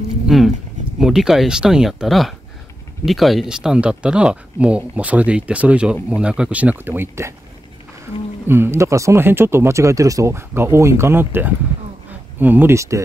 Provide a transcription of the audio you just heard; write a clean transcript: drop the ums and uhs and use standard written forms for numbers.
うん。もう理解したんやったら、理解したんだったら、もうそれでいいって、それ以上もう仲良くしなくてもいいって。うん。だからその辺ちょっと間違えてる人が多いんかなって。うん、無理して。